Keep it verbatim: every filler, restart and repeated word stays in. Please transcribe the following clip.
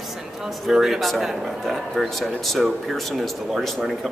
Tell us a little bit about Very excited that. about that. Very excited. So Pearson is the largest learning company.